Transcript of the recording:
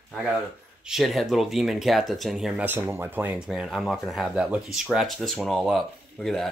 I got a shithead little demon cat that's in here messing with my planes, man. I'm not going to have that. Look, he scratched this one all up. Look at that.